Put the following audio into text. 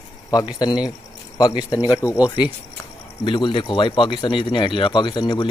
पाकिस्तानी का to coffee बिल्कुल देखो भाई, पाकिस्तानी जितनी हाइट ले रहा, पाकिस्तानी बोली।